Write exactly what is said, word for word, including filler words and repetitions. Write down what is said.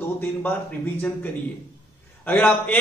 दो तीन बार रिवीजन करिए। अगर आप एक